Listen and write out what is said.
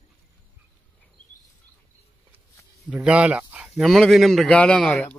മൃഗാല, നമ്മളിതിന് മൃഗാല എന്ന് പറയാം.